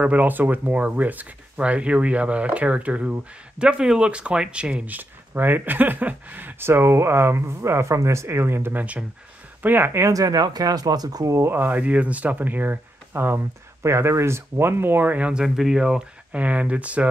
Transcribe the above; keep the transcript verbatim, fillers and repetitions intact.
But also with more risk, right? Here we have a character who definitely looks quite changed, right? So um, uh, from this alien dimension. But yeah, Aeon's End Outcast, lots of cool uh, ideas and stuff in here. Um, but yeah, there is one more Aeon's End video, and it's uh,